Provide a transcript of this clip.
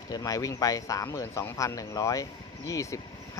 เดินไมล์วิ่งไป 32,125